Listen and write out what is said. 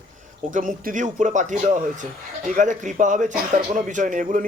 ওকে মুক্তি দিয়ে উপরে পাঠিয়ে দেওয়া হয়েছে। ঠিক আছে, কৃপা হবে, চিন্তার কোনো বিষয় নেই। এগুলো।